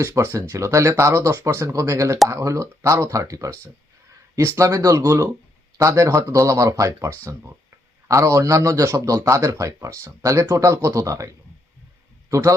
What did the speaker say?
40% ছিল, তাহলে তারও 10% কমে গেলে তা হলো তারও 30%। ইসলামী দলগুলো তাদের হয়তো দল আমার 5% ভোট, আর অন্যান্য যেসব দল তাদের 5%, তাহলে টোটাল কত দাঁড়াইল? টোটাল।